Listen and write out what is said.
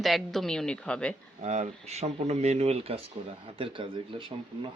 একদম ইউনিক হবে। আর সম্পূর্ণ ম্যানুয়াল কাজ করা, হাতের কাজ, এগুলো সম্পূর্ণ।